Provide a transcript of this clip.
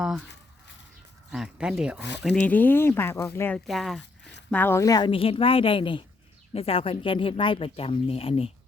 หมากทันได้ออก อันนี้เด้ หมากออกแล้วจ้า หมากออกแล้ว อันนี้เฮ็ดไวน์ได้นี่ แม่สาวขอนแก่นเฮ็ดไวน์ประจำนี่ อันนี้